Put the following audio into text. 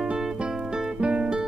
(no speech)